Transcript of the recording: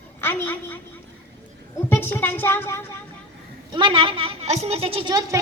आणि उपेक्षितांच्या मनात अस्मितेची ज्योत.